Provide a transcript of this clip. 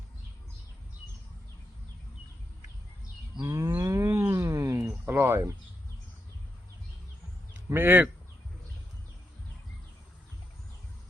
อร่อย มีอีก